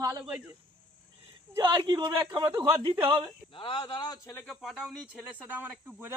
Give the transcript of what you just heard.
ভালো করেছে, যার কি করবে, এক কামরা তো ঘর দিতে হবে। দাঁড়াও দাঁড়াও, ছেলেকে পাঠাওনি, ছেলের সাথে আমার একটু বোঝা।